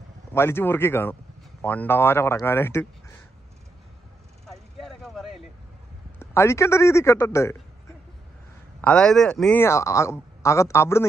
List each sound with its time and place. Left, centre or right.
0.3 s speech: centre
4.5 s a sound: centre
6.1 s speech: centre
8.8 s speech: centre